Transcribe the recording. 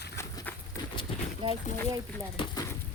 Guys, മുഴുവായിട്ടില്ല.